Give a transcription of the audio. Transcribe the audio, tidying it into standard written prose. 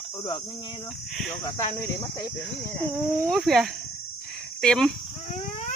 เอาดอกง่ายๆเนาะเดี๋ยวกับตาหนุ่ยเดี๋ยวมาใส่เป็นนี่ไง โอ้ยเผื่อเต็ม